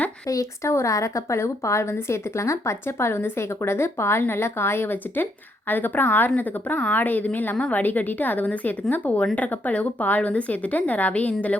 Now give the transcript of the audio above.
இப்போ எக்ஸ்ட்ரா ஒரு அரை கப் அளவுக்கு பால் வந்து சேர்த்துக்கலாங்க. பச்சை பால் வந்து சேர்க்கக்கூடாது. பால் நல்லா காய வச்சுட்டு அதுக்கப்புறம் ஆறுனதுக்கப்புறம் ஆடை எதுவுமே இல்லாமல் வடிகட்டிட்டு அதை வந்து சேர்த்துக்கங்க. இப்போ 1.5 கப் அளவுக்கு பால் வந்து சேர்த்துட்டு இந்த ரவையை இந்த அளவுக்கு.